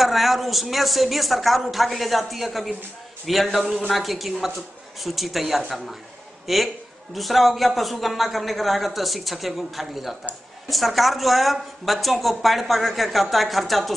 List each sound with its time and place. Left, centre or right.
0.0 s a woman's voice: centre